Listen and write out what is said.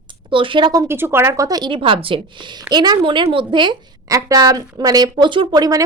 তো সেরকম কিছু করার কথা ইনি ভাবছেন। এনার মনের মধ্যে একটা মানে প্রচুর পরিমাণে।